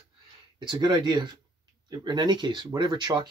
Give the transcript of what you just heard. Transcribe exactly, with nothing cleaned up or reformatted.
It's a good idea, in any case, whatever chalk